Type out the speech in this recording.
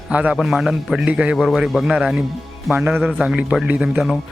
आज आपण मांडण पडली का हे बरोबर हे बघणार आहे आणि मांडण जर चांगली पडली तर मित्रांनो.